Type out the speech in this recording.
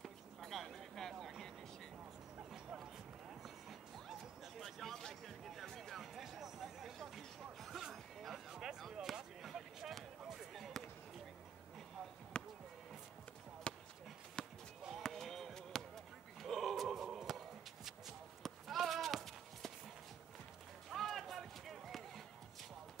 I got it. Let me pass it. I can't do shit. That's my job right there to get that rebound. That shot too short. Nah, that was a good rebound.